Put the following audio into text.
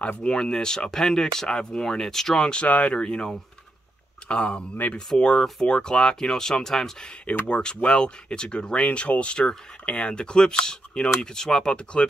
I've worn this appendix, I've worn it Strongside, or, you know, maybe 4 o'clock, you know, sometimes it works well. It's a good range holster, and the clips, you know, you could swap out the clips.